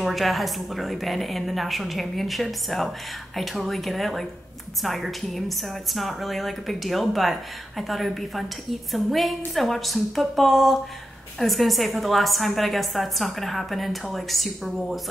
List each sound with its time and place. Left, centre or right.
0.0 s a woman's voice: centre